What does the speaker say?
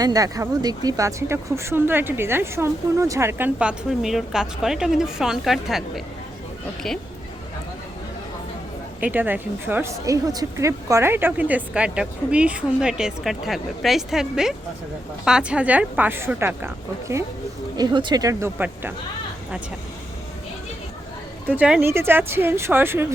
দেখাবো, দেখতেই পাচ্ছেন এটা খুব সুন্দর একটা ডিজাইন, সম্পূর্ণ ঝাড়খান্ড পাথর মিরর কাজ করে। এটা কিন্তু ফ্রন্ট কাট থাকবে। ওকে, এটা দেখেন শর্টস, এই হচ্ছে ক্রেপ করা, এটাও কিন্তু স্কার্টটা খুবই সুন্দর একটা স্কার্ট থাকবে। প্রাইস থাকবে 5500 টাকা। ওকে, এই হচ্ছে এটার দোপাট্টা। আচ্ছা, তো যারা নিতে চাচ্ছেন সরাসরি।